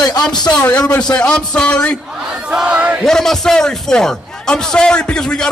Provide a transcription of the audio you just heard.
I'm sorry. Everybody say, I'm sorry. I'm sorry. What am I sorry for? I'm sorry because we got